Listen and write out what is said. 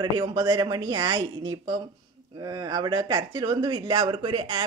Already 9:30 മണിയായി. ഇനിയിപ്പം അവിടെ കരച്ചിലൊന്നുമില്ല. അവർക്കൊരു.